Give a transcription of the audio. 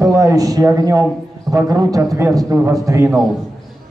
Пылающий огнем во грудь отверстую воздвинул.